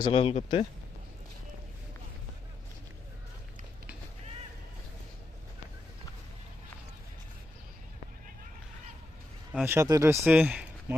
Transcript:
চলাচল করতে। আর সাথে রয়েছে।